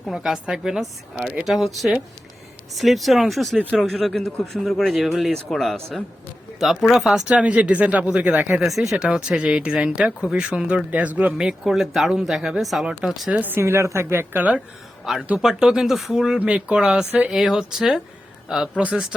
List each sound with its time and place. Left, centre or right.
0.1 s speech: centre
7.3 s speech: right
8.6 s speech: centre
10.9 s speech: right
11.3 s speech: centre
13.3 s speech: right
13.6 s a woman's voice: right
14.3 s speech: right
15.4 s speech: centre
16.4 s speech: right